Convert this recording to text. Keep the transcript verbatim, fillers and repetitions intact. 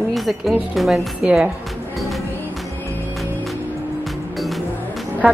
Music instruments here.